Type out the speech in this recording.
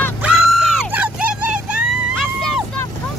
Don't give me that! I said stop.